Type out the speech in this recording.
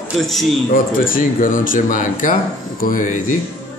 8-5. 8-5 non c'è manca, come vedi.